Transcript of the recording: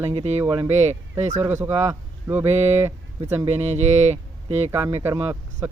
लंघिती वळंबे. तै स्वर्गसुखा लोभे विचंबेने जे ते काम्यकर्म.